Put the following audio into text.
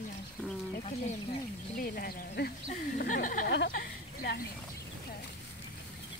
كليل على. لا هني.